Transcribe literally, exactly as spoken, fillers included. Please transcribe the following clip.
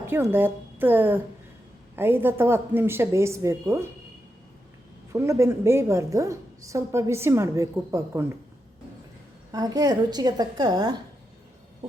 ಹಾಕಿ ಒಂದು ಹತ್ತು ಐದು ಅಥವಾ ಹತ್ತು ನಿಮಿಷ ಬೇಯಿಸಬೇಕು. ಫುಲ್ಲು ಬೆನ್ ಬೇಯಬಾರ್ದು, ಸ್ವಲ್ಪ ಬಿಸಿ ಮಾಡಬೇಕು ಉಪ್ಪು ಹಾಕ್ಕೊಂಡು. ಹಾಗೆ ರುಚಿಗೆ ತಕ್ಕ.